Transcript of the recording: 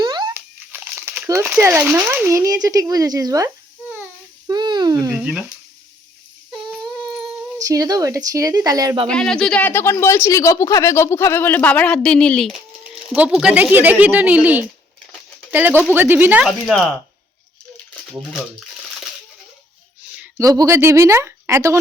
খুব চালাক না মা, নিয়ে নিয়েছে, ঠিক বুঝেছিস বল। হুম। দিচ্ছি না। ছিঁড়ে দেবো, এটা ছিঁড়ে দিই তাহলে আর বাবা। কেন তুই তো এতক্ষণ বলছিলি গপু খাবে গপু খাবে বলে বাবার হাত দিয়ে নিলি, গপুকে দেখিয়ে দেখিয়ে তো নিলি, তাহলে গপুকে দিবি না? খাবি না, গপু খাবে। গপুকে দিবি না এতক্ষণ?